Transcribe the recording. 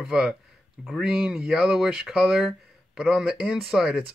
Of a green yellowish color, but on the inside it's